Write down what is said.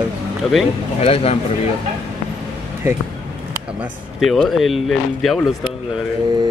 ¿Ok? Ojalá que se vayan prohibidos. Jamás. Tío, el diablo está en la verga.